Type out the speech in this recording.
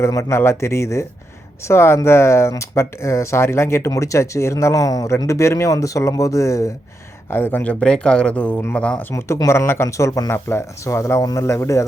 மட்டும் நல்லா தெரியுது. ஸோ அந்த பட் சாரிலாம் கேட்டு முடிச்சாச்சு. இருந்தாலும் ரெண்டு பேருமே வந்து சொல்லும்போது அது கொஞ்சம் பிரேக் ஆகுறது உண்மை தான். So முத்துக்குமரன்லாம் console பண்ணாப்புல. ஸோ அதெல்லாம் ஒன்றும் இல்லை விடு.